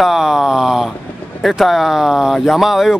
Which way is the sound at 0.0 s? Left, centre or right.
Centre.